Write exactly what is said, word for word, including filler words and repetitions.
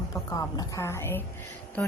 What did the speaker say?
ประกอบนะคะ x ตัว